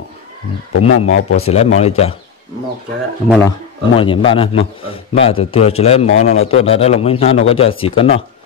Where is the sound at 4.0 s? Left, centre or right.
Centre.